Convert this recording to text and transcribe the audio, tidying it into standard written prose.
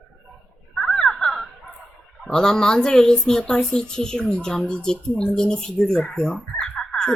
Valla manzara resmi yaparsa hiç şaşırmayacağım diyecektim ama gene figür yapıyor.